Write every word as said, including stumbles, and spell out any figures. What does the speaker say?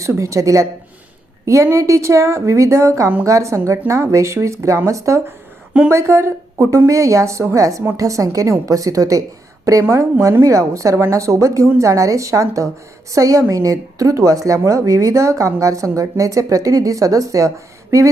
शुभेच्छा दिल्यात. N A टीच्या विविध कामगार संघटना, वैश्विक ग्रामस्थ, मुंबईकर कुटुंबीय या सोहळ्यास मोठ्या संख्येने उपस्थित होते. प्रेमळ, मनमिळाऊ, सर्वांना सोबत घेऊन जाणारे शांत, संयमी नेतृत्व असल्यामुळं विविध कामगार संघटनेचे प्रतिनिधी, सदस्य, विविध.